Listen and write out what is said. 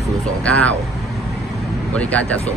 029 บริการจัดส่ง